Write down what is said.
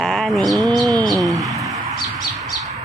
นี่